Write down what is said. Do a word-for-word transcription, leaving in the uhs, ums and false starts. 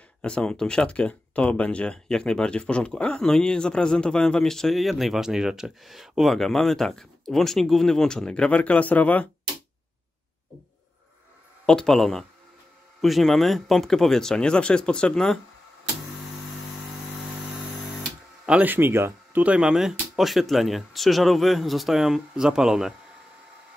Samą tą siatkę, to będzie jak najbardziej w porządku. A, no i nie zaprezentowałem Wam jeszcze jednej ważnej rzeczy. Uwaga, mamy tak, włącznik główny włączony, grawerka laserowa odpalona. Później mamy pompkę powietrza, nie zawsze jest potrzebna, ale śmiga. Tutaj mamy oświetlenie, trzy żarówy zostają zapalone.